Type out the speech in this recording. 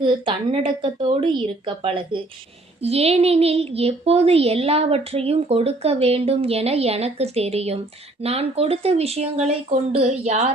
தன்னடக்கத்தோடு இருக்க பழகு. ஏனெனில் எப்போது எல்லாவற்றையும் கொடுக்க வேண்டும் என எனக்கு தெரியும். நான் கொடுத்த விஷயங்களை கொண்டு யார்.